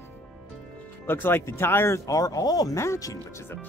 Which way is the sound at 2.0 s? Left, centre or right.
Left.